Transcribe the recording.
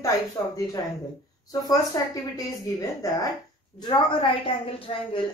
Types of the triangle. So first activity is given that draw a right angle triangle.